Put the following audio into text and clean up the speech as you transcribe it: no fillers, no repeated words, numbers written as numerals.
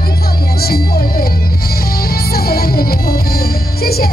去打拼辛苦的过程，送予咱现场好朋友，谢谢。